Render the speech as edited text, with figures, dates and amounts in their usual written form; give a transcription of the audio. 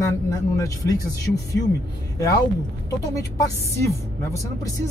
No Netflix, assistir um filme, é algo totalmente passivo, né? Você não precisa